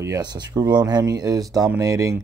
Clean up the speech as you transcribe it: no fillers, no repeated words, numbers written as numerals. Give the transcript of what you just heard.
Yes, the screw blown Hemi is dominating.